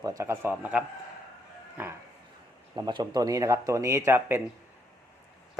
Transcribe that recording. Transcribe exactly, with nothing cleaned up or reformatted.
เปิดจากกระสอบนะครับ อ่า เรามาชมตัวนี้นะครับ ตัวนี้จะเป็น